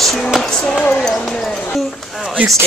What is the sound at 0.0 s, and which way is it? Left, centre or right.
Music, centre.